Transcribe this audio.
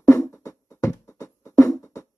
(no speech)